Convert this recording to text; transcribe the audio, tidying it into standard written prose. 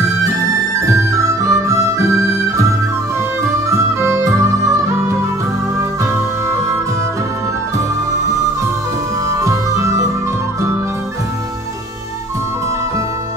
(no speech)